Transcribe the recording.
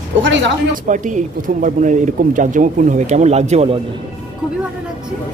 ওখানেই দাঁড়াও। পার্টি এই প্রথমবার মনে হয় এরকম জাঁকজমকপূর্ণ হবে, কেমন লাগছে বলো আগে? খুবই ভালো লাগছে।